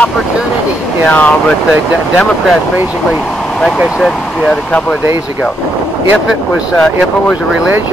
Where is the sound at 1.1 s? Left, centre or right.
Left.